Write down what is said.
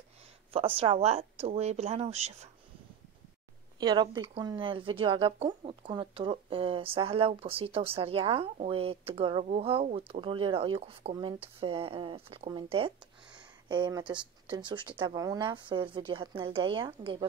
في أسرع وقت، وبالهنا والشفا. يا رب يكون الفيديو عجبكم وتكون الطرق سهلة وبسيطة وسريعة، وتجربوها وتقولوا لي رأيكم في comment في الكومنتات. ما تنسوش تتابعونا في فيديوهاتنا الجاية. جايبه.